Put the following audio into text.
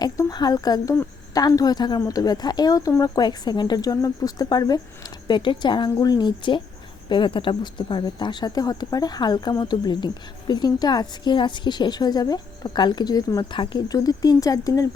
একদম হালকা, একদম টান ধরে থাকার মতো ব্যথা, এও তোমরা কয়েক সেকেন্ডের জন্য বুঝতে পারবে। পেটের 4 আঙ্গুল নিচে ব্যথাটা বুঝতে পারবে। তার সাথে হতে পারে হালকা মতো ব্লিডিং। ব্লিডিংটা আজকে আজকে শেষ হয়ে যাবে বা কালকে যদি তোমরা থাকে, যদি 3-4 দিনের।